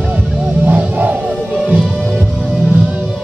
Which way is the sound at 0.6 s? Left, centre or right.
Right.